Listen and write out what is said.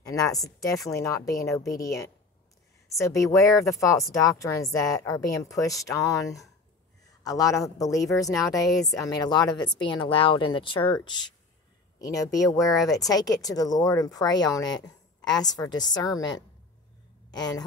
And that's definitely not being obedient. So beware of the false doctrines that are being pushed on a lot of believers nowadays. I mean, a lot of it's being allowed in the church. You know, be aware of it. Take it to the Lord and pray on it. Ask for discernment. And